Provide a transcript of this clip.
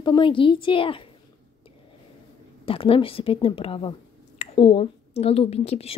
Помогите! Так, нам сейчас опять направо. О, голубенький пришел.